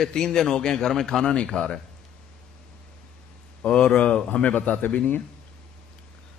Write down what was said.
3 दिन हो गए घर में खाना नहीं खा रहे और हमें बताते भी नहीं है।